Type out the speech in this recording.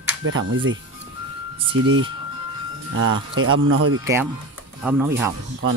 Biết hỏng cái gì. CD. Cái âm nó hơi bị kém, âm nó bị hỏng. Còn.